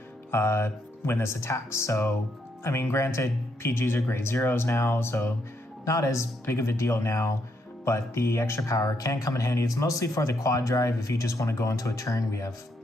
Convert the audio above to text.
when this attacks. So, I mean, granted, PGs are grade zeros now, so not as big of a deal now, but the extra power can come in handy. It's mostly for the quad drive. If you just want to go into a turn, we have